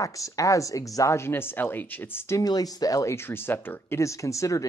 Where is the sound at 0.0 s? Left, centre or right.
Left.